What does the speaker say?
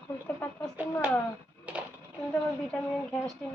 খুলতে পারতেছো না তুমি তো আমার ভিটামিনের গ্যাসটি।